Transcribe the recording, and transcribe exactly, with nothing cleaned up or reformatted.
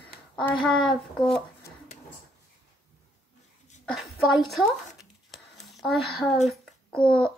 I have got a fighter. I have got.